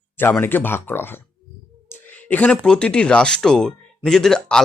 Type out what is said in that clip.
জার্মানিকে ভাগ করা হয়। এখানে প্রতিটি রাষ্ট্র নিজেদের।